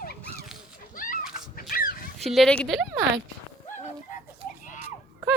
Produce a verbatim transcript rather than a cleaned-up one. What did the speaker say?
Fillere gidelim mi Alp?